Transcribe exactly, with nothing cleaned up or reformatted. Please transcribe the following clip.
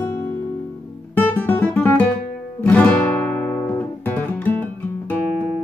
(no speech)